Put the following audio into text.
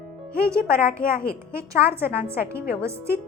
हे जे पराठे आहेत हे 4 जणांसाठी व्यवस्थित.